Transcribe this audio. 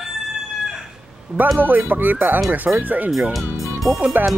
Bago ko ipakita ang resort sa inyo, pupuntahan